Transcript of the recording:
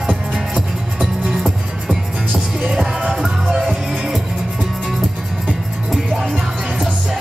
Just get out of my way. We got nothing to say.